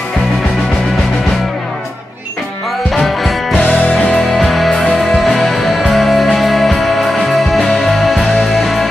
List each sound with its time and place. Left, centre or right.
2.9 s music: centre
3.6 s music: left
4.1 s music: centre